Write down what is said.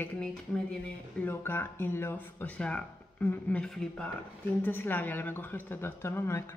Technic me tiene loca, in love, o sea, me flipa. Tintes labiales, me cogí estos dos tonos, no es.